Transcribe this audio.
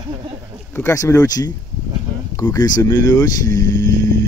Koukáš se mi do očí? Koukej se mi do očí.